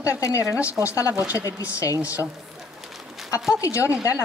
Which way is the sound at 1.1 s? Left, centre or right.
Right.